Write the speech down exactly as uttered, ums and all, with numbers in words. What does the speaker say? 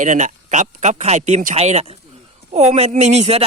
นั่นน่ะกับกับค่ายปีมชัยน่ะ โอ้ไม่ไม่มีเสือ